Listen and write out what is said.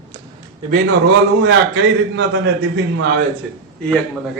એ બેનો રોલ હું આ કઈ રીતના તને ટિફિનમાં આવે છે એ એક મને.